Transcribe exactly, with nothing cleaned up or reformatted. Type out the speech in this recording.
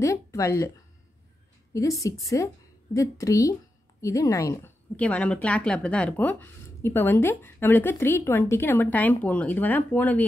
இது டுவெல், இது சிக்ஸு, இது த்ரீ, இது நைன். ஓகேவா? நம்ம கிளாக்கில் அப்படி தான் இருக்கும். இப்போ வந்து நம்மளுக்கு த்ரீ டுவெண்ட்டிக்கு நம்ம டைம் போடணும். இது தான் போன.